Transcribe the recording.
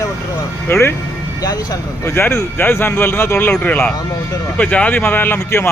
விட்டுருவோம். எப்படி? ஜாதி சான்றிதழ். ஜாதி சான்றிதழ் இருந்தால் தொழிலை விட்டுருவீங்களா? ஆமாம், விட்டுருவோம். இப்போ ஜாதி மதம் எல்லாம் முக்கியமா?